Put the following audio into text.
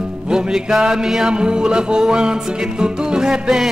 Vou micar minha mula, vou antes que tudo rebente.